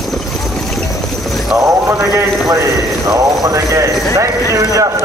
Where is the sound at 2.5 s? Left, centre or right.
Right.